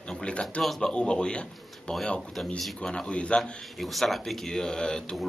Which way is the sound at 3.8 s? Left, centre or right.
Centre.